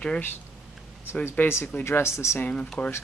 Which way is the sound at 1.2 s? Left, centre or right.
Left.